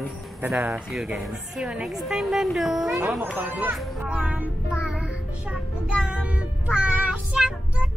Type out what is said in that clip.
Dadah, see you again. See you next time, Bandung. Mama mau ke toilet dulu. Gampang. Gampang.